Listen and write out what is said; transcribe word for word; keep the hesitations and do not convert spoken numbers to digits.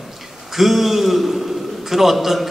그 그런 어떤.